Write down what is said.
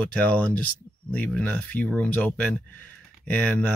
Hotel and just leaving a few rooms open. And